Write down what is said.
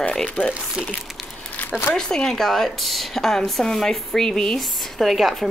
All right, let's see. The first thing I got, some of my freebies that I got from